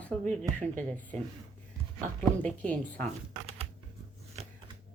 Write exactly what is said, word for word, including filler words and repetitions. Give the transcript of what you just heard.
Nasıl bir düşüncedesin? Aklımdaki insan.